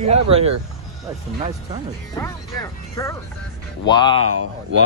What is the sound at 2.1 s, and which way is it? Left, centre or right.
Speech, centre.